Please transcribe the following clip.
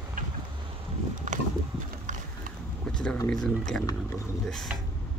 こちらが水抜け穴の部分です。